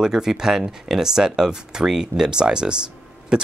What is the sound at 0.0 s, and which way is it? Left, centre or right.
Speech, centre.